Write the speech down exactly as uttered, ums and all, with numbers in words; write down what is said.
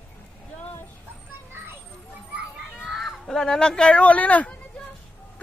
Josh. Wala na lang car, uli na.